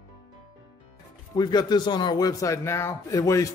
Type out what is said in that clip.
We've got this on our website now. It weighs